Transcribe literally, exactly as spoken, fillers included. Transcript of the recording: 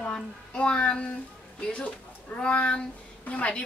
Oan, oan, ví dụ roan. Nhưng mà đi.